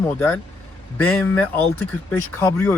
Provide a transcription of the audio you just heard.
Model BMW 645 Cabrio.